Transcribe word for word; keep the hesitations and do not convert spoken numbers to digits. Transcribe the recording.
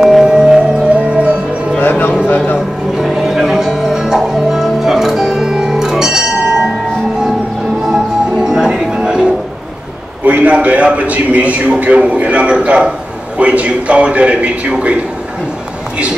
કોઈના ગયા પછી મિસ you કેવું એના કરતા કોઈ જીવતા હોય ત્યારે વિથ you કહી દો.